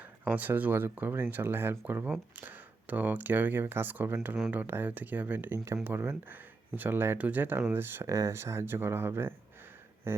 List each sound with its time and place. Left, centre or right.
0.3 s speech: right
8.0 s speech: right